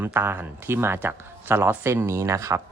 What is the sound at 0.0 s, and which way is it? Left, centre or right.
Speech, centre.